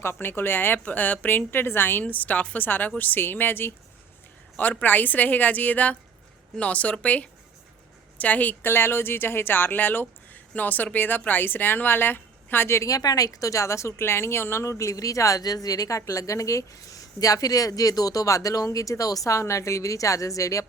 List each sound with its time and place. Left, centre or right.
0.0 s a woman's voice: left
4.8 s a woman's voice: left
8.7 s a woman's voice: left
12.9 s speech: left